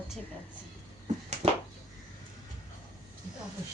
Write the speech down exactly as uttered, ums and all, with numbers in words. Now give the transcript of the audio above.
ঠিক আছে। অবশ্যই।